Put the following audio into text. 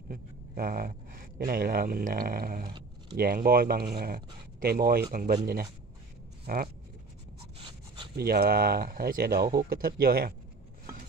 Cái này là mình dạng bôi bằng cây bôi bằng bình vậy nè. Đó. Bây giờ Thế sẽ đổ thuốc kích thích vô ha.